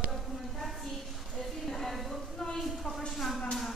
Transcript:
Dokumentacji firmy Erbud. No i poprosiłam pana.